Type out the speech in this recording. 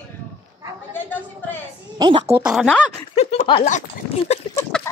Andiyan daw si Pres. Eh, naku, tara na. Bahala.